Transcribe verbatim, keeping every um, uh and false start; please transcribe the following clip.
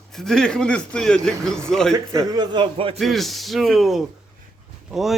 Ти як вони стоять, як у зайця. Глаза бачиш. Ти що? Ой.